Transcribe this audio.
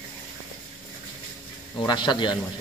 Ora sat ya, Mas.